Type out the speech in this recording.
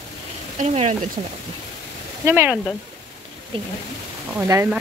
Ano meron doon sa loob? Ano meron doon? Tingin. Oo, dahil.